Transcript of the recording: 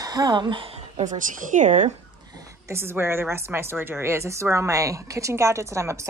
Come over to here. This is where the rest of my storage area is. This is where all my kitchen gadgets that I'm obsessed